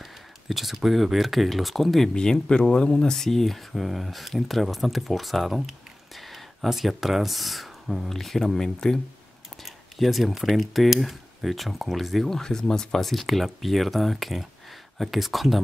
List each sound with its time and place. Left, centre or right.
0.0 s speech: centre
2.1 s speech: left
3.2 s speech: centre
8.1 s speech: centre
8.5 s speech: centre
9.9 s speech: centre
13.0 s speech: centre